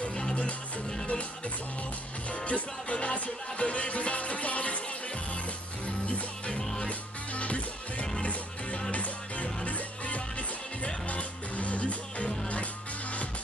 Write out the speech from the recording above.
You turn me on. You turn me on. You turn me on. You turn me on. You turn me on. You turn me on. You turn me on. You turn me on.